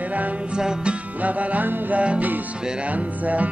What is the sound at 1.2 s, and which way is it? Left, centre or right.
Music, right.